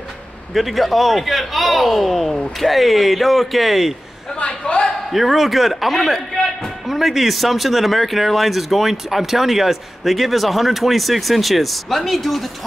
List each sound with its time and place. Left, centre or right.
0.6 s speech: centre
4.4 s a sound: left
5.1 s speech: centre